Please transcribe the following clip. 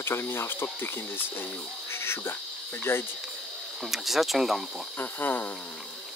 Actually, me, I've stopped taking this sugar. Megyae di. Ɛte sɛ chewing gum po.